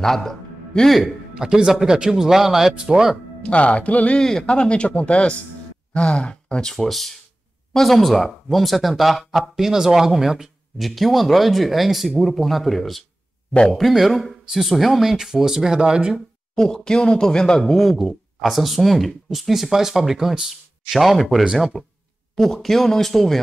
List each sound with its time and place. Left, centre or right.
0.0 s speech: centre
1.0 s speech: centre
3.4 s speech: left
4.2 s a man's voice: centre
6.7 s speech: centre
16.5 s speech: centre